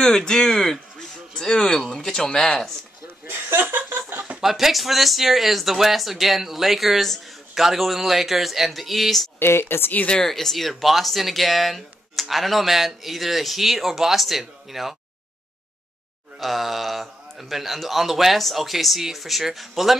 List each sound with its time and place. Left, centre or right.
0.0 s speech: centre
3.3 s chuckle: right
4.4 s speech: centre
9.4 s speech: left
10.2 s speech: centre
16.3 s speech: centre